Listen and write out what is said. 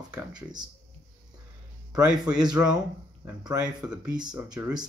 Of countries. Pray for Israel and pray for the peace of Jerusalem.